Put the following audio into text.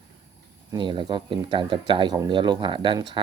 นี่แล้วก็เป็นการกระจายของเนื้อโลหะด้านข้าง